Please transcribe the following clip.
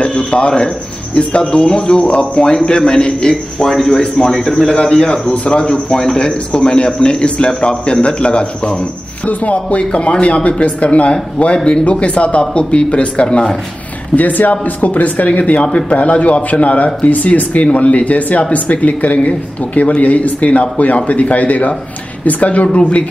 जो तार है इसका दोनों जो पॉइंट है, मैंने एक पॉइंट जो है इस मॉनिटर में लगा दिया, दूसरा जो पॉइंट है इसको मैंने अपने इस लैपटॉप के अंदर लगा चुका हूँ। दोस्तों आपको एक कमांड यहाँ पे प्रेस करना है, वह है विंडो के साथ आपको P press करना है। जैसे आप इसको प्रेस करेंगे तो यहाँ पे पहला जो ऑप्शन आ रहा है PC screen only, जैसे आप इस पर क्लिक करेंगे तो केवल यही स्क्रीन आपको यहाँ पे दिखाई देगा। इसका जो डुप्लीकेट